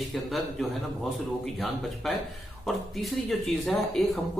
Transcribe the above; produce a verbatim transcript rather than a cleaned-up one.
के अंदर जो है ना बहुत से लोगों की जान बच पाए। और तीसरी जो चीज है, एक हमको।